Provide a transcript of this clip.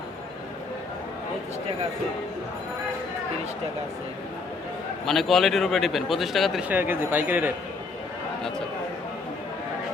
25 টাকা আছে, 30 টাকা আছে। মানে কোয়ালিটির উপরে ডিপেন্ড। 25 টাকা 30 টাকা কেজি পাইকারি রেট। আচ্ছা।